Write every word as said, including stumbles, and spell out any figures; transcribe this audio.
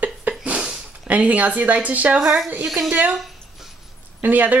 Anything else you'd like to show her that you can do? Any other